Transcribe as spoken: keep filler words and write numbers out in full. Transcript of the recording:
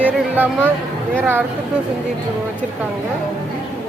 பேர் இல்லாமல் வேறு அர்த்தத்தை செஞ்சிட்டு வச்சுருக்காங்க.